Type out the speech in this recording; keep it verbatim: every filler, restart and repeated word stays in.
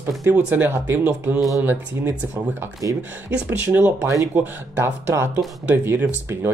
Перспективу це негативно вплинуло на ціни цифрових активів і спричинило паніку та втрату довіри в спільноті.